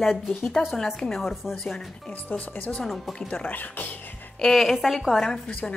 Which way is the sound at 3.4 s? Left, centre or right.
Left.